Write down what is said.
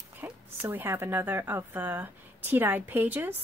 Okay, so we have another of the tea-dyed pages.